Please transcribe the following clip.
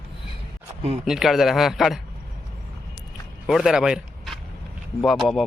नीट काढ जरा. हा, काढ, ओढ त्याला बाहेर. बा बा बा.